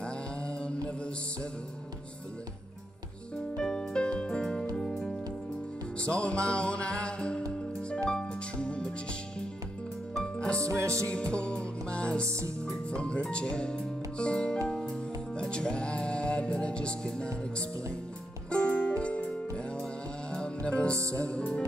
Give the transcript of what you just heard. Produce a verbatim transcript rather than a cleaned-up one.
I'll never settle for less. Saw with my own eyes a true magician. I swear she pulled my secret from her chest. I tried, but I just could not explain it. Now I'll never settle.